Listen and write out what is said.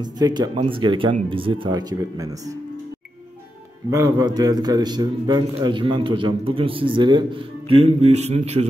Tek yapmanız gereken bizi takip etmeniz. Merhaba değerli kardeşlerim, ben Ercüment Hocam. Bugün sizlere düğün büyüsünün çözümü